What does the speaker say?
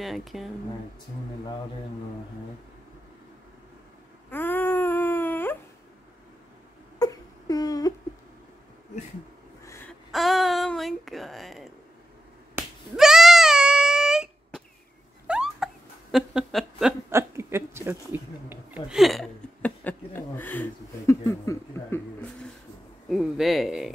I can. Alright, tune it louder and lower, alright? Oh my god. Babe! What the fuck? You're joking. Get out my fucking way. Get out my face with that camera. Get out of here. Babe.